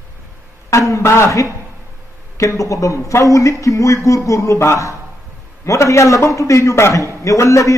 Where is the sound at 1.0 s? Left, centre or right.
Left.